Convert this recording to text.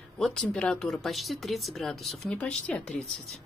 Вот температура почти 30 градусов. Не почти, а 30.